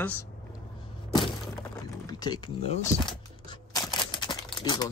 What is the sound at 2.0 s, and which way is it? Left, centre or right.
Speech, centre.